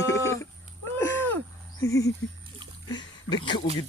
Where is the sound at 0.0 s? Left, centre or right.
Centre.